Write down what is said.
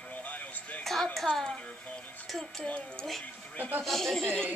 Caca. Poo poo.